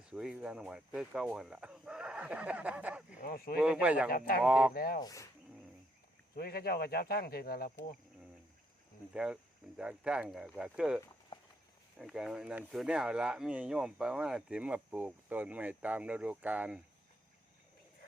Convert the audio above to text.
สวยคือกันหมดคือเก่าหั่นล่ะ เอาสุย บ่อยาก จับทาง บอก ถึกแล้ว สุยเขาเจ้าก็จับทางถึกแล้วล่ะปู่ จากทางก็คือ ก็นั่นสุแนวละ มีโยมประมาณสิมาปลูกต้นไม้ตามฤดูกาล